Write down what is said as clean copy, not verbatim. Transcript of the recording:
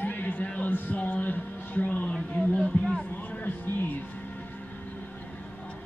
Make it down solid, strong, in one piece on her skis.